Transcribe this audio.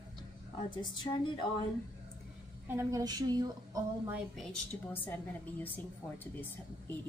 I'll just turn it on and I'm gonna show you all my vegetables that I'm gonna be using for today's video.